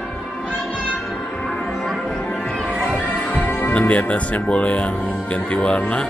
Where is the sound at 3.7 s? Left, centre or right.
Left.